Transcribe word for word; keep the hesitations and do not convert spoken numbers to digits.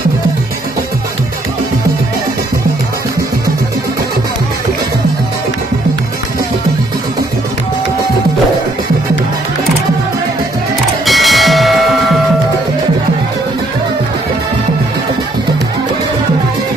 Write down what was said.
(no speech)